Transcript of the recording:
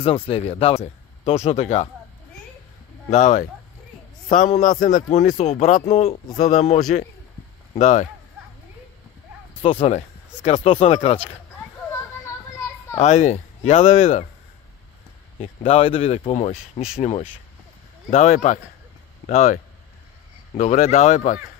С левия. Давай се. Точно така. Давай. Само нас се наклони се обратно, за да може. Давай. Кръстосване. С кръстосана крачка. Айде, я да видя. Давай да видя какво можеш. Нищо не можеш. Давай пак. Давай. Добре, давай пак.